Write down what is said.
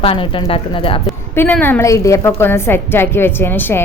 ആണ് കേട്ടോ ഉണ്ടാക്കുന്നത്. അപ്പം പിന്നെ നമ്മൾ ഇടിയപ്പമൊക്കെ ഒന്ന് സെറ്റാക്കി വെച്ചതിന് ശേഷം.